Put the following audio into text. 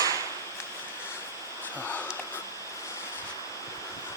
자.